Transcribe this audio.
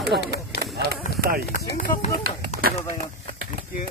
あっさり。瞬殺だったね。ありがとうございます。10球。